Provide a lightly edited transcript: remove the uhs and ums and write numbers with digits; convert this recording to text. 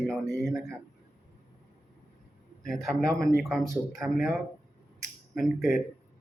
เหล่านี้นะครับ ทำแล้วมันมีความสุขทำแล้ว มันเกิด